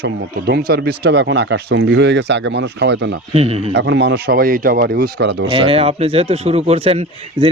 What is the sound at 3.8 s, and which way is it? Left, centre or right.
A man's voice, right.